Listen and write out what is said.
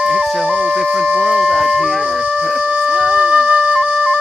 It's a whole different world out here. It's home.